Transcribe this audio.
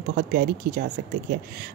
बहुत प्यारी की जा सकती है।